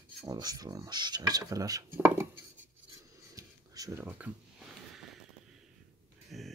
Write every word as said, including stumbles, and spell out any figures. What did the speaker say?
Oluşturulmuş çerçeveler. Şöyle bakın.